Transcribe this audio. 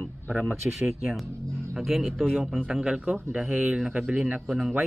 Para magsishake yan. Again, ito yung pangtanggal ko dahil nakabili na ako ng white.